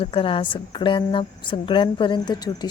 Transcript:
करा, सगळ्यांना सगळ्यांपर्यंत छोटी.